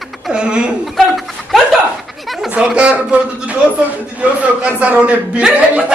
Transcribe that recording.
चल चल तो। साहुकार, दो साहुकार, सार, उन्हें बिरयानी।